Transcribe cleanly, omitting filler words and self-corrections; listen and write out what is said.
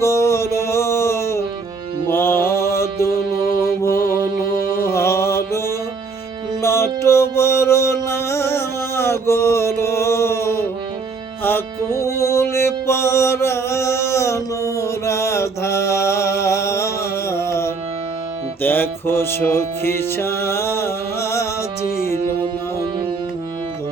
মদন মনোহর নটবর নাগর, আকুল পরাণ রাধা, দেখো সখী সাজিল নন্দ।